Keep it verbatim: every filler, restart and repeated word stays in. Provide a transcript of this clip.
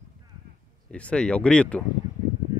Isso aí, é o grito.